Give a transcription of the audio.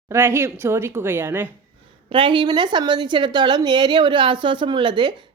റഹീം ചോദിക്കുകയാണ്. റഹീമിനെ സംബന്ധിച്ചിടത്തോളം നേരിയ ഒരു ആശ്വാസമുള്ളത്.